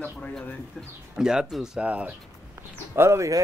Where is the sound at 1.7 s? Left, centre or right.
Right.